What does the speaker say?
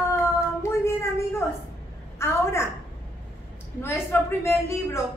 Muy bien, amigos. Ahora, nuestro primer libro.